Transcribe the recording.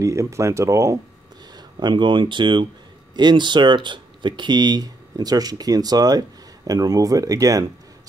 The implant at all. I'm going to insert the key, insertion key inside and remove it. Again,